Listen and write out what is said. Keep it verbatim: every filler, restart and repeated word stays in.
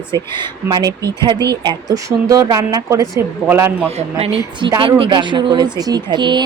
মানে পিঠাদি এত সুন্দর রান্না করেছে বলার মতন নয়, মানে চিকেন থেকে দারুণ রান্না শুরু করেছে পিঠাদি। চিকেন।